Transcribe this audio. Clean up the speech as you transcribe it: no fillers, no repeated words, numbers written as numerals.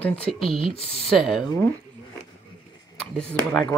To eat, so this is what I